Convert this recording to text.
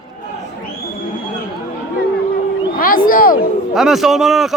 Hasan. Hemen savunmanın.